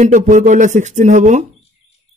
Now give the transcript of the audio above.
Into 4 কৰিলে 16 হ'ব।